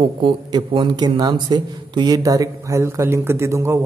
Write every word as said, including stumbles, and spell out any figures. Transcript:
Poco F one के नाम से। तो ये डायरेक्ट फाइल का लिंक दे दूंगा।